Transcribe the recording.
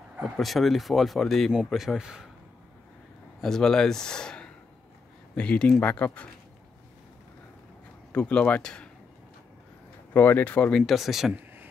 A pressure relief valve for the MoPressure, as well as the heating backup, 2 kilowatt provided for winter session.